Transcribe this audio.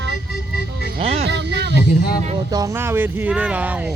ฮะ จองหน้าเวที โอเคนะครับ โอ้ จองหน้าเวทีเลยเหรอ โอ้